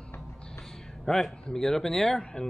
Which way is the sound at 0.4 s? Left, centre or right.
Centre.